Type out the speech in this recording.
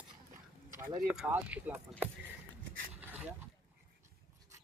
வளரிய பார்த்து கிளாப் பண்ணு. சரியா?